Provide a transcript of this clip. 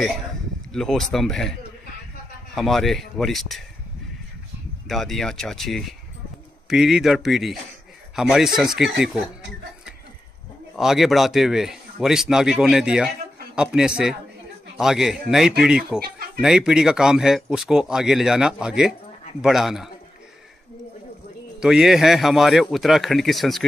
लौह स्तंभ हैं हमारे वरिष्ठ दादियाँ, चाची, पीढ़ी दर पीढ़ी हमारी संस्कृति को आगे बढ़ाते हुए वरिष्ठ नागरिकों ने दिया अपने से आगे नई पीढ़ी को। नई पीढ़ी का काम है उसको आगे ले जाना, आगे बढ़ाना। तो ये है हमारे उत्तराखंड की संस्कृति।